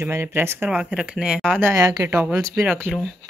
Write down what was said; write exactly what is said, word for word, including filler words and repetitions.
जो मैंने प्रेस करवा के रखने हैं। याद आया कि टॉवल्स भी रख लूँ।